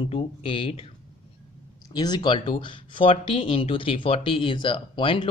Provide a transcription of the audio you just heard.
Into 8 is equal to 40 into 3. 40 is a point.